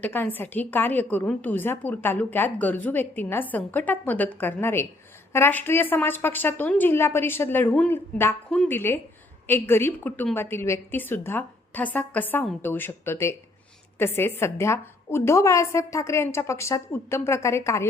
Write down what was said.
घटकांसाठी कार्य करून तुळजापूर तालुक्यात गरजू व्यक्तींना संकटात मदत करणारे, राष्ट्रीय समाज पक्षातून जिल्हा परिषद लढवून दाखवून दिले. एक गरीब कुटुंबातील व्यक्ती सुद्धा ठसा कसा उमटवू शकतो ते. तसेच सध्या उद्धव बाळासाहेब ठाकरे यांच्या पक्षात उत्तम प्रकारे कार्य.